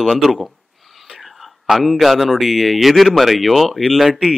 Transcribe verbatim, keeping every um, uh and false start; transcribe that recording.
வந்திருக்கும். அங்க அதனுடைய எதிர்மறையோ இல்லாட்டி.